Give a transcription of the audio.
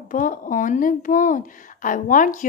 B O N bone. I want